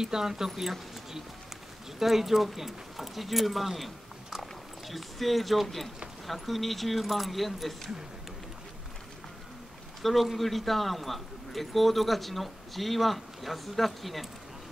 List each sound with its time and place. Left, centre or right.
0.0 s a man's voice: centre
10.0 s a man's voice: centre